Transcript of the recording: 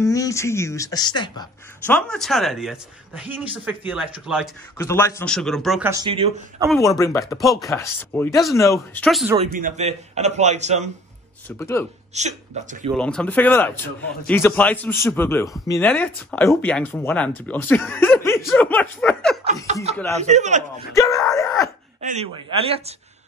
Need to use a step up. So I'm going to tell Elliot that he needs to fix the electric light because the light's not so good on Brocast Studio and we want to bring back the podcast. What he doesn't know is Tristan's already been up there and applied some super glue. That took you a long time to figure that out. He's applied some super glue. Me and Elliot, I hope he hangs from one hand, to be honest. It'd be so much fun. He's going to have some He'll be like, come out here! Anyway, Elliot,